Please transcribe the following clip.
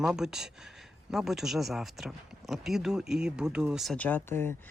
Мабуть, уже завтра. Піду і буду саджати.